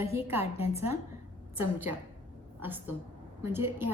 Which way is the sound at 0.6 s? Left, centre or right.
Left.